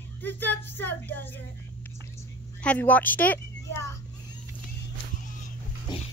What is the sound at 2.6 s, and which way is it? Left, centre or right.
A woman's voice, centre.